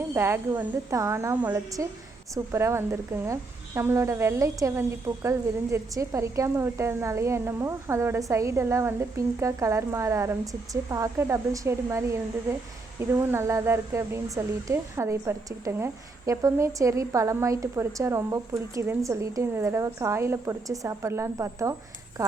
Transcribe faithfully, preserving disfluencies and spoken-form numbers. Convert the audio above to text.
Bag வந்து தானாக முளைச்சி சூப்பராக வந்திருக்குங்க. நம்மளோட வெள்ளை செவ்வந்தி பூக்கள் விரிஞ்சிருச்சு. பறிக்காமல் விட்டதுனாலேயே என்னமோ அதோட சைடெல்லாம் வந்து பிங்காக கலர் மாற ஆரம்பிச்சிருச்சு. பார்க்க டபுள் ஷேடு மாதிரி இருந்தது. இதுவும் நல்லா தான் இருக்குது அப்படின்னு சொல்லிட்டு அதை பறிச்சுக்கிட்டேங்க. எப்போவுமே செர்ரி பழமாயிட்டு பொரிச்சா ரொம்ப புளிக்குதுன்னு சொல்லிட்டு இந்த தடவை காயில் பொரித்து சாப்பிட்லான்னு பார்த்தோம்.